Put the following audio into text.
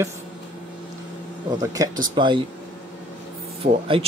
Or the cat display for